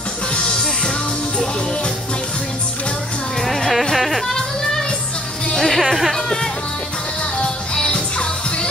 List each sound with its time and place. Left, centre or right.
3.4 s music: centre
3.9 s goat: centre
5.6 s music: centre
5.9 s speech: centre
6.1 s music: centre
7.7 s music: left